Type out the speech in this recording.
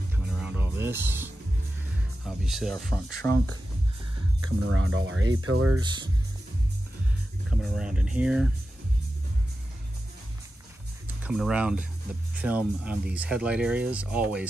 Coming around all this, obviously our front trunk, coming around all our A-pillars, coming around in here, coming around the film on these headlight areas. Always.